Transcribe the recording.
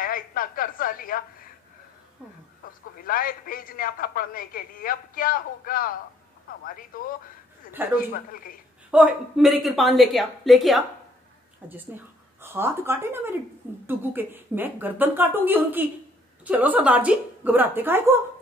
इतना कर्जा लिया, उसको विलायत भेजना था पढ़ने के लिए, अब क्या होगा? हमारी तो जिंदगी बदल गई। ओए मेरी कृपान लेके आ, लेके आ। जिसने हाथ काटे ना मेरे डुगू के, मैं गर्दन काटूंगी उनकी। चलो सरदार जी, घबराते काहे को?